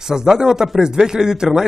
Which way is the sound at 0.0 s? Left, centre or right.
Centre.